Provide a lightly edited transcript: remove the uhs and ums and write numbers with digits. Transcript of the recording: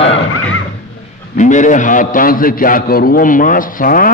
मेरे हाथां से क्या करूं माँ।